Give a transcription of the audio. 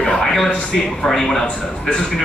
I can let you see it before anyone else does. This is gonna